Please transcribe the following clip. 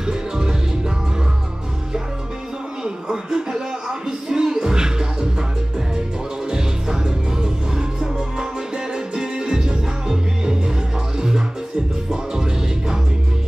They don't let me know. Got them bees on me, hella opposite. Got a Prada bag, boy, don't ever tie to me. Tell my mama that I did it, it's just how it be. All these rappers hit the follow, then they copy me.